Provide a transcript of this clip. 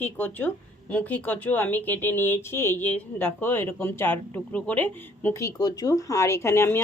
মুখি কচু আমি কেটে নিয়েছি, এই যে দেখো এরকম 4 টুকরো করে মুখি কচু। আর এখানে আমি